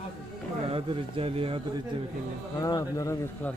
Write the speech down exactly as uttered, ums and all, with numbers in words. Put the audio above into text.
هذا الرجال هذا الرجال كله. ها আপনারা।